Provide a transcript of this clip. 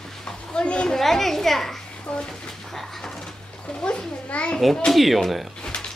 ここに乗られるじゃん。ここ狭い。大きいよね。